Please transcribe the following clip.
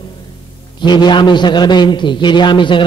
Chiediamo i sacramenti, chiediamo i sacramenti.